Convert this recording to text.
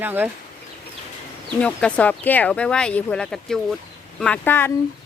น้องเอ้ย ยกกระสอบแก้วไปไว้อยู่เพื่อละกระจูดหมากตัน